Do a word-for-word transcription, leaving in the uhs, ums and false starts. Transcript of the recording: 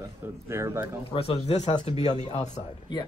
The, the air back on. Right, so this has to be on the outside. Yeah.